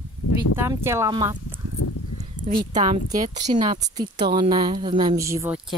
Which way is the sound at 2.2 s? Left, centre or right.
Right.